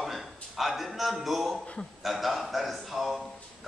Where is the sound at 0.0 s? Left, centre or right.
Centre.